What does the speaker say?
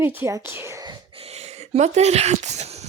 Wiecie jaki. Materac.